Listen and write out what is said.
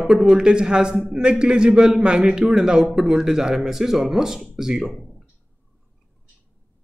Output voltage has negligible magnitude and the output voltage RMS is almost 0.